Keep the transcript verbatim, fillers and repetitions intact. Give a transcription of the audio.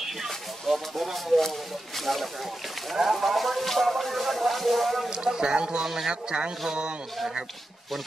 ช้างทองนะครับ ช้างทองนะครับ